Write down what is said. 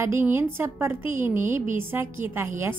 Dingin seperti ini bisa kita hias.